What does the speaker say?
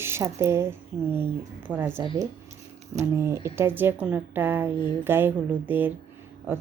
সাথে পরা যাবে। মানে এটা যে কোনো একটা গায়ে হলুদের।